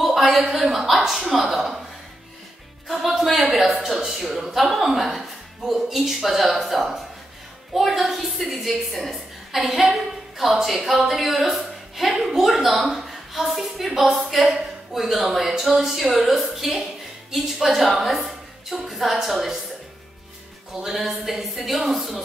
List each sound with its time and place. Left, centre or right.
0.0 s a woman's voice: centre
2.9 s a woman's voice: centre
20.7 s a woman's voice: centre